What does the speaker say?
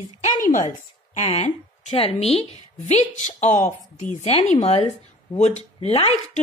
Animals and tell me which of these animals would like to.